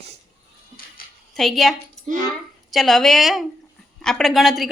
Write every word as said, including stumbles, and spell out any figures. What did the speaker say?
થઈ ગયા? ચલો, હવે આપણે ગણતરી.